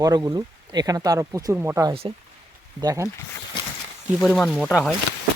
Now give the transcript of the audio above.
বড়গুলো এখানে তো আরও প্রচুর মোটা হয়েছে, দেখেন কি পরিমাণ মোটা হয়।